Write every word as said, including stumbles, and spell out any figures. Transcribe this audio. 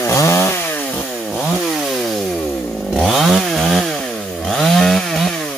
(no speech)